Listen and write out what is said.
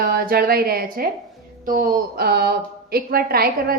જળવાઈ રહે છે. તો એકવાર ટ્રાય કરવા.